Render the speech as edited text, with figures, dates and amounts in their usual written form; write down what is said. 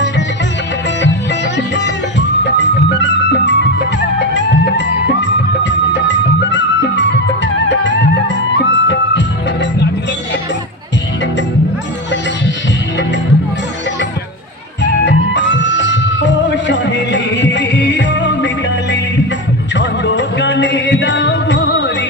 ও সহেলি, ও মিতালি, ছন্দ গানে দাও।